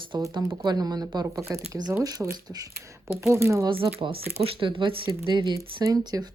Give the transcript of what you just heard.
Там буквально у мене пару пакетиків залишилось, тож поповнила запаси. Коштує 29 центів.